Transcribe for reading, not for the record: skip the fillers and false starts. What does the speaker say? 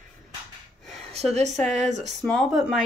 So this says, small but mighty.